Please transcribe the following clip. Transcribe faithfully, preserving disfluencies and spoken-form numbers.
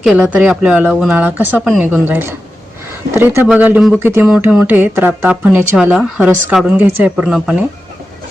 केलं तरी आपल्याला उन्हाळा कसा पण निघून जाईल. तर इथं बघा, लिंबू किती मोठे मोठे. तर आता आपण याच्यावाला रस काढून घ्यायचा आहे पूर्णपणे.